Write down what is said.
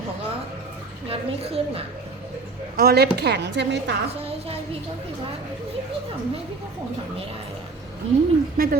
เขาก็ งัดไม่ขึ้นอ่ะ อ๋อเล็บแข็งใช่ไหมจ๊ะ ใช่ใช่พี่ก็คิดว่าพี่ทำให้พี่ก็คงทำไม่ได้อะ อืมไม่เป็น